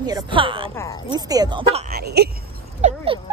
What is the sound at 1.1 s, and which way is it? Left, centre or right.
Speech, centre.